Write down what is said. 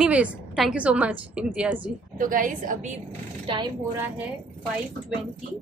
Anyways, thank you so much Imtiaz ji. तो guys अभी time हो रहा है 5:20।